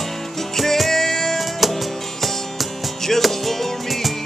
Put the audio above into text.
who cares just for me.